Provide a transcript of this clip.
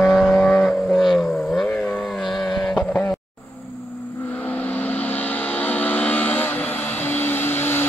(no speech)